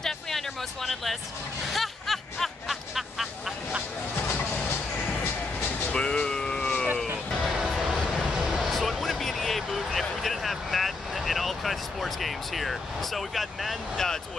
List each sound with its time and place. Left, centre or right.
0.0 s a sound: centre
5.9 s music: centre
7.4 s music: centre
8.5 s vehicle: centre